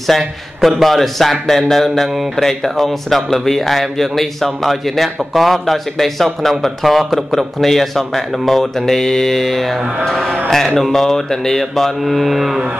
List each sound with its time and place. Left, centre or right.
0.1 s a man's voice: centre